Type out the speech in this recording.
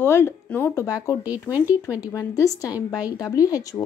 World No Tobacco Day 2021, this time by WHO.